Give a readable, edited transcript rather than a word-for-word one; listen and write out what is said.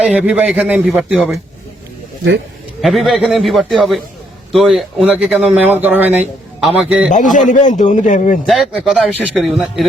Happy ভাই এখানে MP প্রার্থী হবে, হ্যাপি ভাই এখানে এমপি প্রার্থী হবে, তো ওনাকে কেন মেহমান করা হয় নাই? আমাকে যাই হোক, কথা আমি শেষ করি।